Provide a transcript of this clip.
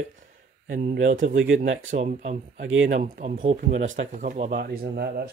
In relatively good nick, so I'm hoping when I stick a couple of batteries in that, that's